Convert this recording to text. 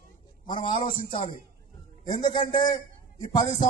మనం ఆలోచించాలి. ఎందుకంటే ఈ 10